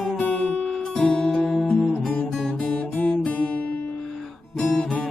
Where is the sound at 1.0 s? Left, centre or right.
Centre.